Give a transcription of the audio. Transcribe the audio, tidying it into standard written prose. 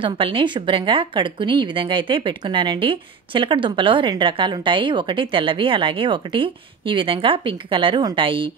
దుంపల్ని శుభ్రంగా కడుక్కుని ఈ విధంగా అయితే పెట్టుకున్నానండి. చిలకడ దుంపలో రెండు రకాలు ఉంటాయి. ఒకటి తెల్లవి, అలాగే ఒకటి ఈ విధంగా పింక్ కలరు ఉంటాయి.